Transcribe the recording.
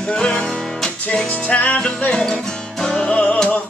Hurt. It takes time to let love.